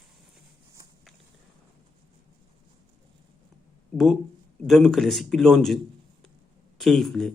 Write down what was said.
Bu dömü klasik bir Longines. Keyifli.